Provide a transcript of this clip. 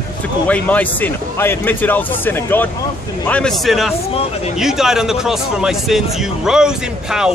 Took away my sin. I admitted I was a sinner. God, I'm a sinner. You died on the cross for my sins. You rose in power.